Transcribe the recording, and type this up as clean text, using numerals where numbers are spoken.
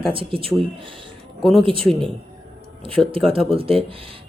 কাছে কিছুই, কোনো কিছুই নেই সত্যি কথা বলতে।